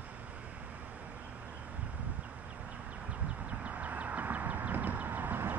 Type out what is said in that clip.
(no speech)